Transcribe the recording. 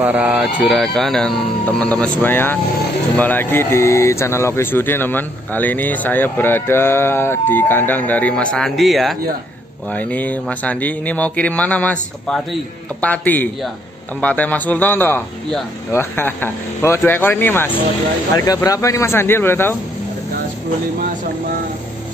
Para juragan dan teman-teman semuanya, jumpa lagi di channel Oki Sudin, teman. Kali ini saya berada di kandang dari Mas Andi ya. Iya. Wah, ini Mas Andi, ini mau kirim mana, Mas? Ke Pati. Ke Pati. Iya. Tempatnya Mas Sultan toh? Iya. Wah, bawa dua ekor ini, Mas. Bawa dua ekor. Harga berapa ini Mas Andi, boleh tahu? Harga 15 sama.